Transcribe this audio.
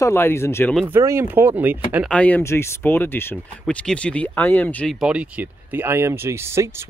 Ladies and gentlemen, very importantly, an AMG Sport Edition, which gives you the AMG body kit, the AMG seats.